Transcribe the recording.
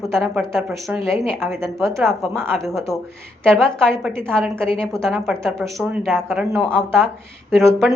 પોતાના પડતર પ્રશ્નોને લઈને આવેદનપત્ર આપવામાં આવ્યો હતો. ત્યારબાદ કાળી પટ્ટી ધારણ કરીને પોતાના પડતર પ્રશ્નોનું નિરાકરણ ન આવતા વિરોધ પણ.